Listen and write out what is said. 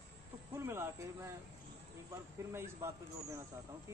तो कुल मिला के मैं एक बार फिर मैं इस बात पर जोर देना चाहता हूँ कि।